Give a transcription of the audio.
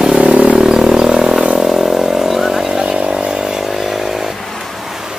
Munduran aja bilangin.